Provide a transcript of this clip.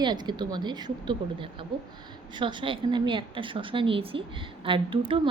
আজকে তোমাদের শুক্তো করে দেখাবো। শশা, এখানে আমি একটা শশা নিয়েছি আর দুটো।